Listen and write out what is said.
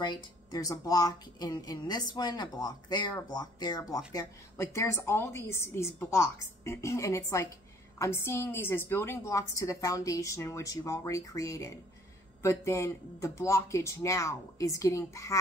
Right? There's a block in this one, a block there, a block there, a block there. Like there's all these blocks. And it's like, I'm seeing these as building blocks to the foundation in which you've already created. But then the blockage now is getting past.